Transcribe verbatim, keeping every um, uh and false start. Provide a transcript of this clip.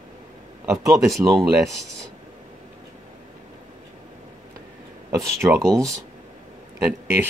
I've got this long list of struggles and issues.